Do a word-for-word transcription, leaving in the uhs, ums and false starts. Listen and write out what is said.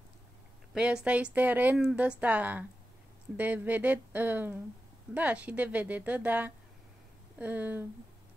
Păi ăsta este ren de ăsta de vedetă, uh, da, și de vedetă, dar uh,